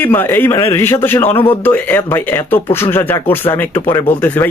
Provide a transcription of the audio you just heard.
এই মানে রিশাদ হোসেন অনবদ্য, ভাই এত প্রশংসা যা করছে আমি একটু পরে বলতেছি ভাই।